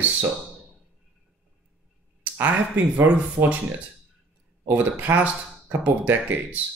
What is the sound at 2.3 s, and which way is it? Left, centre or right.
Speech, right.